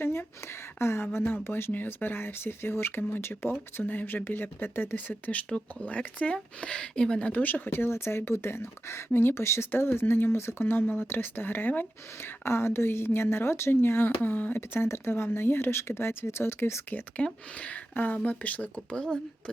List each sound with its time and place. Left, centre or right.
0.0 s a sound: left
0.8 s speech: left
1.7 s speech: left
3.8 s speech: left
7.4 s speech: left
14.2 s speech: left
17.2 s speech: left
17.9 s speech: left
18.9 s speech: centre